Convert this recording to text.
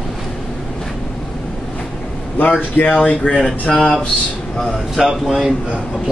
Large galley, granite tops, top line.